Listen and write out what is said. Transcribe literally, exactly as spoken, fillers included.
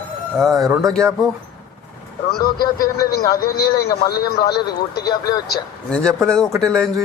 ఆ, రెండో గ్యాప్? రెండో గ్యాప్ ఏం లేదు, ఇంకా అదే నీళ్ళ, ఇంకా మళ్ళీ ఏం రాలేదు, ఉట్టి గ్యాప్లే వచ్చా. నేను చెప్పలేదు, ఒకటే లైన్.